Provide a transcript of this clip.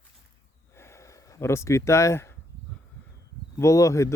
Розквітає. Вологи.